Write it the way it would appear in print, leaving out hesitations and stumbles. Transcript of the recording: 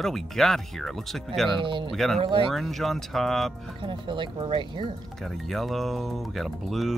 What do we got here? It looks like we got an orange on top. I kind of feel like we're right here. Got a yellow, we got a blue.